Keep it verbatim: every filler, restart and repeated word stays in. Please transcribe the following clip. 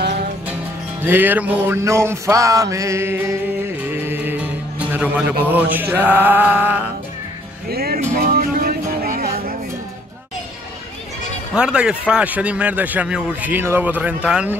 Del mondo infame, Romano Boccia. Guarda che fascia di merda c'ha mio cugino dopo trenta anni.